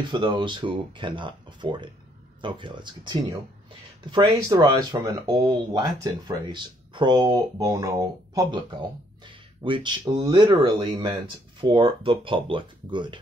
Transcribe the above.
For those who cannot afford it. Okay, let's continue. The phrase derives from an old Latin phrase, pro bono publico, which literally meant for the public good.